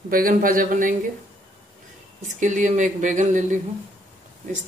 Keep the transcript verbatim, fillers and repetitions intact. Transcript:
बैगन भाजा बनाएंगे। इसके लिए मैं एक बैगन ले ली हूँ। इस।